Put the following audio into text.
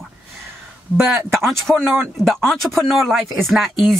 But the entrepreneur life is not easy.